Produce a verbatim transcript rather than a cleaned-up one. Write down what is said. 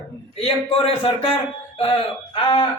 એક કોરે સરકાર અ, આ.